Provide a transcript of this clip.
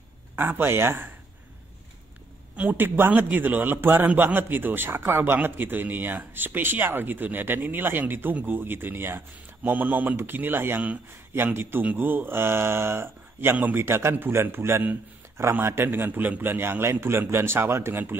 Apa ya? Mudik banget gitu loh, lebaran banget gitu, sakral banget gitu ininya, spesial gitu nih. Dan inilah yang ditunggu gitu ini ya. Momen-momen beginilah yang ditunggu, yang membedakan bulan-bulan Ramadan dengan bulan-bulan yang lain, bulan-bulan Syawal dengan bulan.